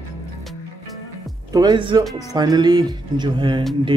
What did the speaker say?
तो guys finally जो है डे